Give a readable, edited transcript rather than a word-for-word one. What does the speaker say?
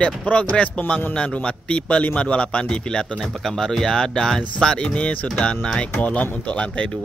Progres pembangunan rumah tipe 528 di Villa Tenai Pekanbaru ya. Dan saat ini sudah naik kolom untuk lantai 2.